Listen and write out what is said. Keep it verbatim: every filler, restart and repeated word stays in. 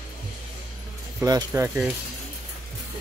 Flash crackers.